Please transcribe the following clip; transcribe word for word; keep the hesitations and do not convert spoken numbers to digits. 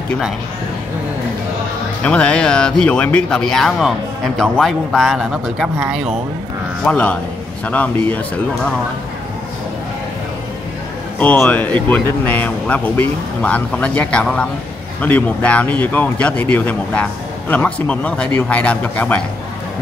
Kiểu này. Em có thể, ờ, thí dụ em biết ta bị áo đúng không? Em chọn quái của người ta là nó tự cấp hai rồi. À. Quá lời. Sau đó em đi ờ, xử con đó thôi. Ôi, Equal Neo, một lá phổ biến nhưng mà anh không đánh giá cao nó lắm. Nó deal một dam, nếu như có con chết thì deal thêm một dam. Tức là maximum nó có thể deal hai dam cho cả bạn.